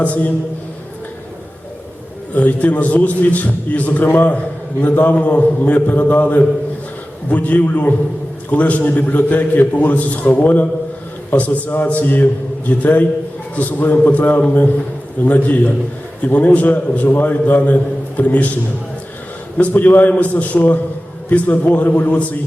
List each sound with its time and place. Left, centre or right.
0.0 s a man's voice: left
2.3 s a man's voice: left
19.5 s a man's voice: left